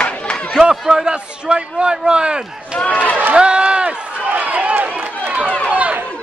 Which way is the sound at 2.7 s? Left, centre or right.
Left.